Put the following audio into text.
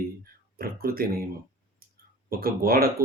ప్రకృతి నియమం. ఒక గోడకు.